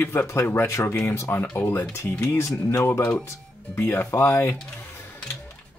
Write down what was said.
People that play retro games on OLED TVs know about BFI.